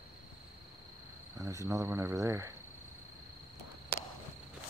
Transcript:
And there's another one over there.